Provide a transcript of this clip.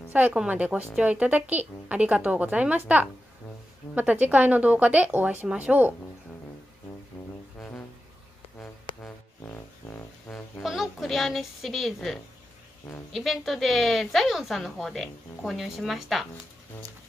最後までご視聴いただきありがとうございました。また次回の動画でお会いしましょう。このクリアネスシリーズ、イベントでザイオンさんの方で購入しました。